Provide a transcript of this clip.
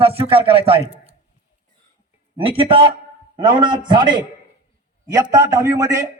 स्वीकार करायचा आहे. निकिता नवनाथ झाडे, इयत्ता 10वी मध्ये.